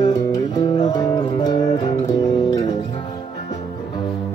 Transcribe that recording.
You know what I mean.